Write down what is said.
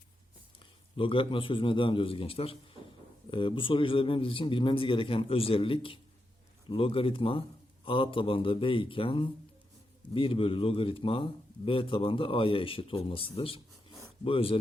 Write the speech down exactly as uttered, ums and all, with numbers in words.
Logaritma çözümüne devam ediyoruz gençler. Ee, bu soruyu çözebilmemiz için bilmemiz gereken özellik logaritma a tabanda b iken bir bölü logaritma b tabanda a'ya eşit olmasıdır. Bu özellik.